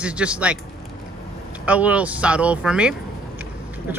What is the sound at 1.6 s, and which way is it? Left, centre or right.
Speech, centre.